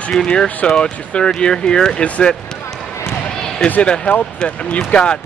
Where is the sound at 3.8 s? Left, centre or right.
Left.